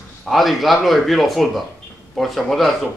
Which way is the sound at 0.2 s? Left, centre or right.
Centre.